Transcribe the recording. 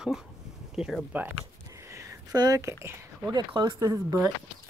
You're a butt. So, okay, we'll get close to his butt.